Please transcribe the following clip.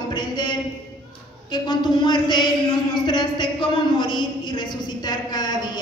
Comprender que con tu muerte nos mostraste cómo morir y resucitar cada día.